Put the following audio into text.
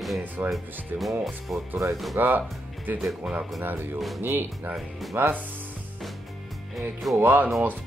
スワイプしてもスポットライトが出てこなくなるようになります。今日はノース